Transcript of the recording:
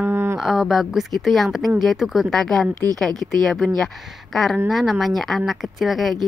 bagus gitu, yang penting dia itu gonta-ganti kayak gitu ya Bun ya. Karena namanya anak kecil kayak